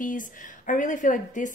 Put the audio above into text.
I really feel like this